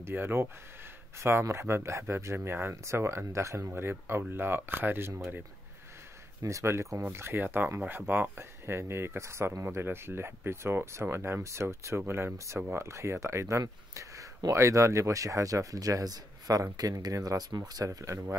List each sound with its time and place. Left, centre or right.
0.0 s speech: right
6.4 s speech: right